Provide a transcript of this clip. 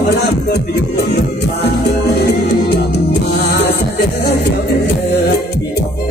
ลาคนไปอยู่เมืองฟ้า กลับมาเสด็จเที่ยวเด้อพี่ต้อง